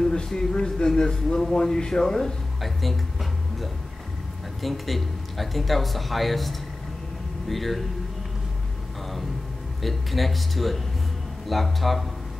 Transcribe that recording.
Receivers than this little one you showed us? I think that was the highest reader. It connects to a laptop.